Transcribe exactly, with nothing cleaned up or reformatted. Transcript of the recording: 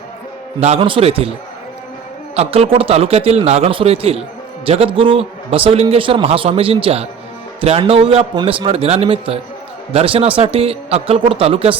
नागणसूर येथील अक्कलकोट तालुक्यातील नागणसूर येथील जगद्गुरू बसवलिंगेश्वर महास्वामीजींच्या त्र्याण्णवव्या पुण्यस्मरण दिनानिमित्त दर्शनासाठी अक्कलकोट तालुक्यात.